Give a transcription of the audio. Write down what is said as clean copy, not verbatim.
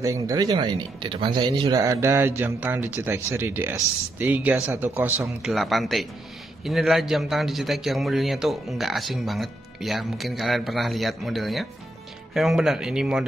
Dari channel ini. Di depan saya ini sudah ada jam tangan Digitec seri DS3108T. Ini adalah jam tangan Digitec yang modelnya tuh nggak asing banget ya, mungkin kalian pernah lihat modelnya. Memang benar ini model.